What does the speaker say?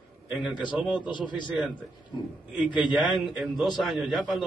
En el que somos autosuficientes y que ya en 2 años, ya para el